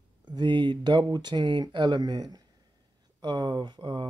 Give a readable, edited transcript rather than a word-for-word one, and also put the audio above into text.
The double team element of